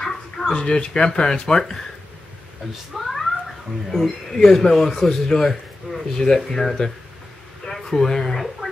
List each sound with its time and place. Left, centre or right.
0.0 s speech: centre
2.9 s cat: centre
3.9 s speech: centre